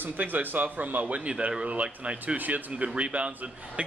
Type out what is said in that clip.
Some things I saw from Whitney that I really liked tonight too. She had some good rebounds, and I think